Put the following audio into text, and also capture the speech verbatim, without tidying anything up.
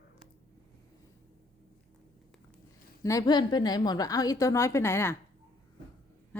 ไหนเพื่อนไปไหนหมดวะเอาอีตัวน้อยไปไหนน่ะ